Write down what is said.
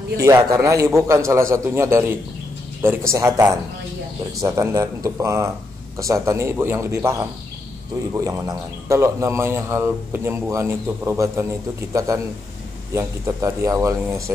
Iya, karena ibu kan salah satunya dari kesehatan. Oh, iya. Dari kesehatan, dan untuk kesehatan ini ibu yang lebih paham. Itu ibu yang menangani. Kalau namanya hal penyembuhan itu, perobatan itu, kita kan yang kita tadi awalnya saya